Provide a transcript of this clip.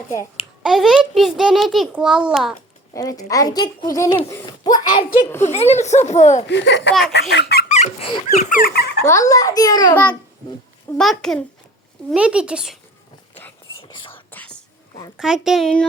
Evet, biz denedik valla. Evet, erkek kuzenim. Bu erkek kuzenim sapı. Bak. Vallahi diyorum. Bak. Bakın. Ne diyeceğiz? Kendisini soracağız. Karakterin ünlü.